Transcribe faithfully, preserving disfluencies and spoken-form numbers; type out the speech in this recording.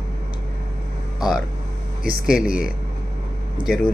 और इसके लिए ज़रूरी।